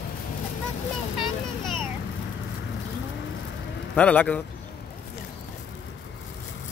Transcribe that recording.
Put my hand in there. Nara laka.